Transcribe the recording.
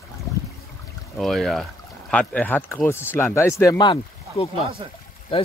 Oh ja, er hat großes Land. Da ist der Mann. Guck mal. Da